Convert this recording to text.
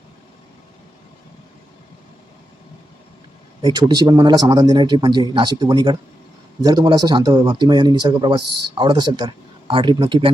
एक छोटीशी पण मनाला समाधान देणारी ट्रिप म्हणजे नाशिक ते वणीगड. जर तुम्हाला असं शांत, भक्तिमय आणि निसर्ग प्रवास आवडत असेल तर हा ट्रिप नक्की प्लॅन.